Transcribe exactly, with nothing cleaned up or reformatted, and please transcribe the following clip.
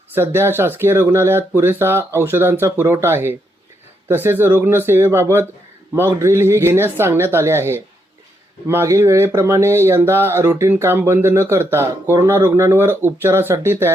सध्या शासकीय रुग्णालयात पुरेसा औषधांचा पुरवठा आहे. तसेच रुग्णसेवेबाबत मॉक ड्रिलही घेण्यास सांगण्यात आले आहे. मागील वेळेप्रमाणे यंदा रुटीन काम बंद न करता कोरोना रुग्णांवर उपचारासाठी तयारी.